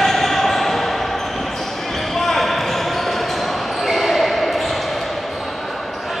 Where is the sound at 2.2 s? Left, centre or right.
Centre.